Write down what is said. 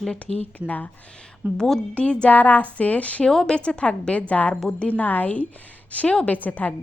ঠিক না। বুদ্ধি যার আছে সেও বেঁচে থাকবে, যার বুদ্ধি নাই সেও বেঁচে থাকবে।